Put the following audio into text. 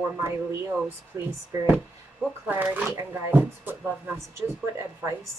For my Leos, please, Spirit. What clarity and guidance, what love messages, what advice